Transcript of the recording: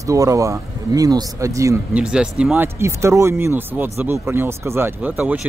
Здорово. Минус один, нельзя снимать. И второй минус, вот забыл про него сказать. Вот это очень